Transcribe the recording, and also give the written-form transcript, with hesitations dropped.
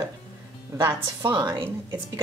That's fine. It's because